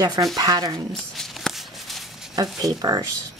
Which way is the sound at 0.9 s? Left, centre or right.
Centre.